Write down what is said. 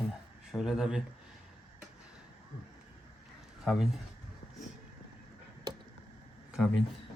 Şöyle de bir kabin. Kabin.